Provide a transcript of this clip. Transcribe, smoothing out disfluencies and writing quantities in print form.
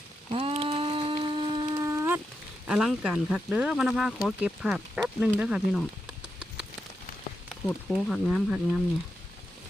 ป๊าด อลังการคักเด้อ วรรณภาขอเก็บภาพแป๊บหนึ่งเด้อค่ะพี่น้อง โพดโพคักงามคักงามเนี่ย